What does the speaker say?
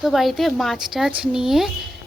তো বাড়িতে মাছ টাছ নিয়ে।